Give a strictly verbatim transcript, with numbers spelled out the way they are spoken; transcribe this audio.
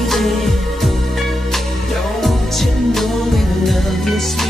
Don't you know we love you, sweet?